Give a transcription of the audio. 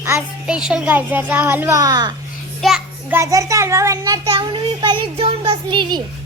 आज स्पेशल गाजरचा हलवा. त्या गाजरचा हलवा बनणार, त्यामुळे मी पहिले जाऊन बसलेली.